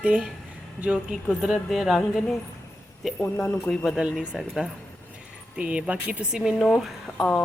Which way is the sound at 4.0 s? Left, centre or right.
Centre.